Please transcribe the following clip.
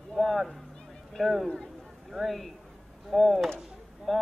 1, 2, 3, 4.